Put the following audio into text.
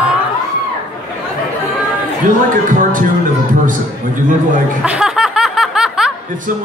You're like a cartoon of a person. Like you look like if someone.